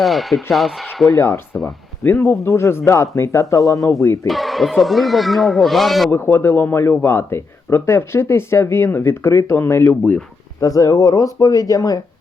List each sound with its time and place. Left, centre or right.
0.0 s speech: centre
1.1 s speech: left
4.3 s speech: centre
6.1 s speech: left
10.6 s speech: left